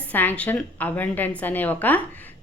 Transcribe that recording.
sanction abundance అనే ఒక